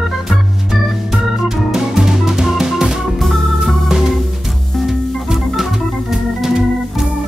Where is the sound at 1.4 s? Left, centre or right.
Centre.